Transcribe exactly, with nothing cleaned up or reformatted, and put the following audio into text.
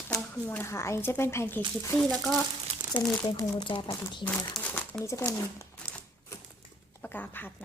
น้องขโมนะคะ อันนี้จะเป็นแพนเค้กคิตตี้แล้วก็จะมีเป็นพวงกุญแจปฏิทินนะคะ อันนี้จะเป็น ปากกาพัด